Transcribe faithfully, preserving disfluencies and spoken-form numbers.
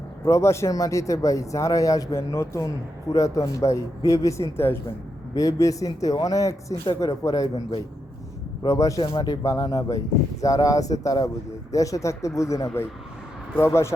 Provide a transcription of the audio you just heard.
প্রবাসের মাটিতে ভাই যারাই আসবেন, নতুন পুরাতন ভাই, ভেবে চিনতে আসবেন, ভেবে চিনতে অনেক চিন্তা করে পরে আইবেন ভাই। প্রবাসের মাটি বালানা ভাই, যারা আছে তারা বুঝে, দেশে থাকতে বুঝে না ভাই। প্রবাস।